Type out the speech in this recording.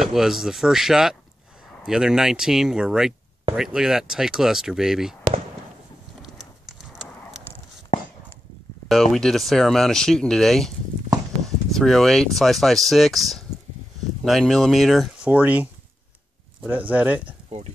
It was the first shot. The other 19 were right, look at that tight cluster, baby. So we did a fair amount of shooting today. 308, 556, 9mm, 40. What is that it? 40.